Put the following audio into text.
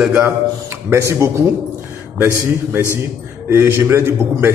Les gars, merci beaucoup. Merci, merci. Et j'aimerais dire beaucoup merci.